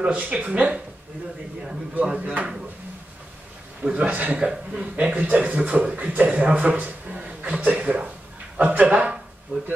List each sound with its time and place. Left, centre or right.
0.0 s a man's voice: right
2.0 s a man's voice: right
3.8 s a man's voice: right
4.4 s a man's voice: centre
5.1 s a man's voice: right
8.8 s a man's voice: centre